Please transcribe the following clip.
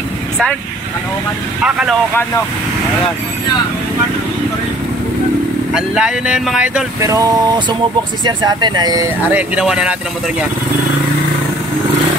Saan? Caloocan. Ah, Caloocan, no? Ayan. Ang layo na yan mga idol, pero sumubok si sir sa atin. Ay, are, ginawa na natin ang motor niya.